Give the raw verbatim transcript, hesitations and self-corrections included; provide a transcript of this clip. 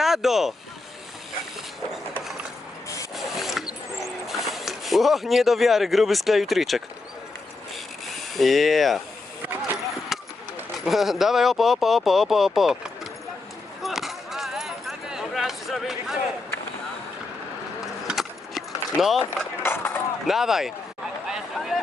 Jado! O, nie do wiary, gruby skleił triczek. Yeah. Dawaj, opo, opo, opo, opo, opo. No. Dawaj.